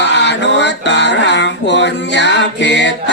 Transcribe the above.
anuttaraṃ puññakkhettaṃ